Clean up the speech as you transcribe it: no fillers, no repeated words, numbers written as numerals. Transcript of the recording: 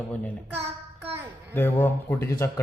പൊന്നിന് ദേവോ കുട്ടിക്ക് ചക്ക.